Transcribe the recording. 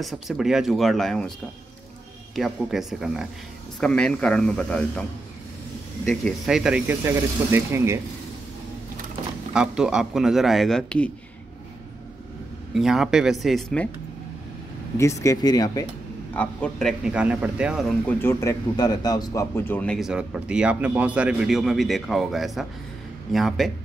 सबसे बढ़िया जुगाड़ लाया हूँ इसका कि आपको कैसे करना है। इसका मेन कारण मैं बता देता हूँ। देखिए सही तरीके से अगर इसको देखेंगे आप तो आपको नज़र आएगा कि यहाँ पे वैसे इसमें घिस के फिर यहाँ पे आपको ट्रैक निकालने पड़ते हैं और उनको जो ट्रैक टूटा रहता है उसको आपको जोड़ने की ज़रूरत पड़ती है। आपने बहुत सारे वीडियो में भी देखा होगा ऐसा। यहाँ पे।